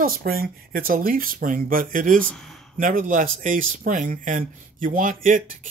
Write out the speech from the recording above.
Spring, it's a leaf spring, but it is nevertheless a spring, and you want it to